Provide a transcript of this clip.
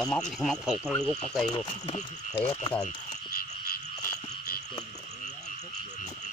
Móc móc hụt nó rút mất tiêu luôn. Thiệt cái tình.